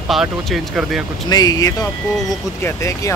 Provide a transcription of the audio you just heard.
Part वो change कर दिया कुछ? नहीं, ये तो आपको वो खुद कहते हैं कि।